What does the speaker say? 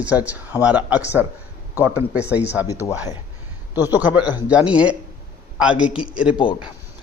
Research हमारा अक्सर cotton पे सही साबित हुआ है। दोस्तों खबर जानिए आगे की रिपोर्ट।